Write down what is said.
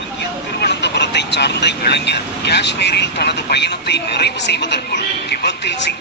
திருவனந்தபுரத்தைச் சார்ந்த இளைஞர் காஷ்மீரில் தனது பயணத்தை நிறைவு செய்வதற்குள் விபத்தில் சிக்கி.